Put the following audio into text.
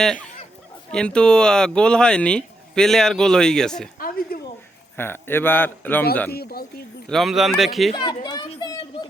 কিন্তু গোল হয়নি, পেলে আর গোল হয়ে গেছে। হ্যাঁ, এবার রমজান, রমজান দেখি।